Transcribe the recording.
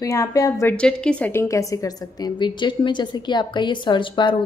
तो यहाँ पे आप विडजेट की सेटिंग कैसे कर सकते हैं। विडजेट में जैसे कि आपका ये सर्च बार